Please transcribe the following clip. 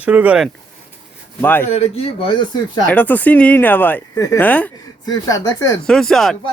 শুরু করেন ভাই। এটা কি বয়েজের সুইপ শার্ট? এটা তো চিনি না ভাই। হ্যাঁ, সুইপ শার্ট দেখছেন? Sweep shirt.